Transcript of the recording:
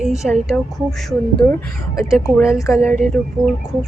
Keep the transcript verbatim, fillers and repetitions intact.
এই শাড়িটাও খুব সুন্দর। এটা কোরাল কালারের উপর খুব।